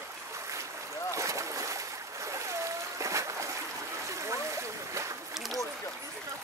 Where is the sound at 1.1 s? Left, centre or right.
Right.